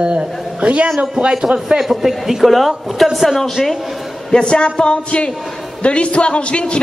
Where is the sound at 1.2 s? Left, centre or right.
Right.